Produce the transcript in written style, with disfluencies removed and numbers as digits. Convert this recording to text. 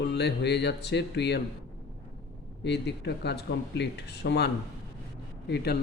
করলে হয়ে যাচ্ছে 12। এই দিকটা কাজ কমপ্লিট, সমান। এটা।